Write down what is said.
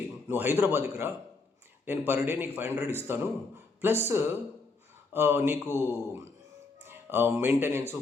నువ్వు హైదరాబాద్కి రా, నేను పర్ డే నీకు 500 ఇస్తాను, ప్లస్ నీకు మెయింటెనెన్స్.